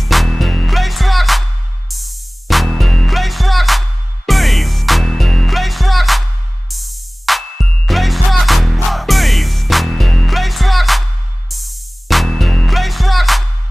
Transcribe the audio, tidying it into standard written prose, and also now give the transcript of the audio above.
Bass rocks. Bass rocks. Bass. Bass rocks. Bass rocks. Bass. Bass rocks. Bass rocks.